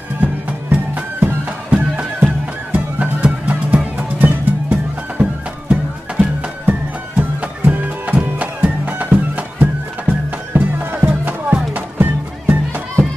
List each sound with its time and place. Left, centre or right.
0.2 s music: centre